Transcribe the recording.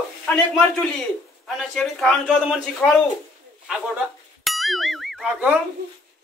અને એક મરચું લઈએ અને શેરી ખાવાનું જો તો મને શીખવાડું. આ ગોટો ખાધો.